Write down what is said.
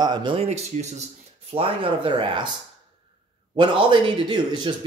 A million excuses flying out of their ass when all they need to do is just